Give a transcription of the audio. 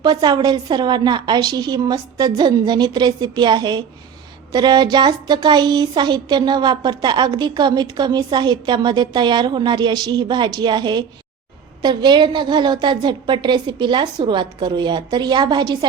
खूपच आवडेल सर्वांना अशी ही मस्त झणझणीत रेसिपी आहे. तर जास्त काही साहित्य न वापरता अगदी कमीत कमी साहित्यामध्ये तयार होणारी अशी ही भाजी आहे. तर वेळ न घालवता झटपट रेसिपीला सुरुवात करूया. तर या भाजीसाठी